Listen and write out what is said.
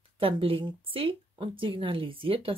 Dann blinkt sie und signalisiert, dass